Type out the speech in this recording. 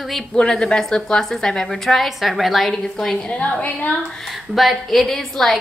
One of the best lip glosses I've ever tried. Sorry, my lighting is going in and out right now, but it is like